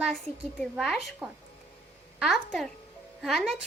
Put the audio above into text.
Сидіти важко. Автор Ганна.